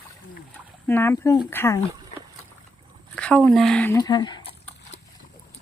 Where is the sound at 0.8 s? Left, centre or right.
Centre.